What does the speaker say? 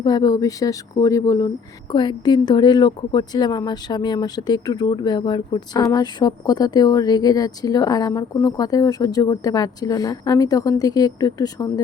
কিভাবে অবিশ্বাস করি বলুন? কয়েকদিন ধরে লক্ষ্য করছিলাম আমার স্বামী আমার সাথে একটু রুড ব্যবহার করছে। আমার সব কথাতে ও রেগে যাচ্ছিল আর আমার কোনো কথাই ও সহ্য করতে পারছিল না। আমি তখন থেকে একটু একটু সন্দেহ।